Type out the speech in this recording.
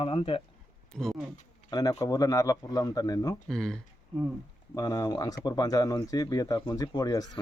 అంతే. నేను ఒక ఊర్లో నార్లాపూర్లో ఉంటాను నేను. మన అంక్సాపూర్ పంచాయతీ నుంచి బిఏ తరపు నుంచి పోటీ చేస్తున్నాను.